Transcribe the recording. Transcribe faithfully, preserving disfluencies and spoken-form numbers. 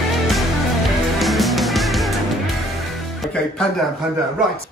Okay, pan down, pan down. Right.